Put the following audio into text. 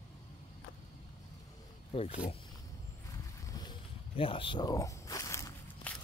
Very cool. Yeah, so.